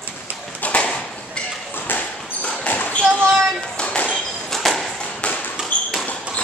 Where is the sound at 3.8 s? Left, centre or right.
Left.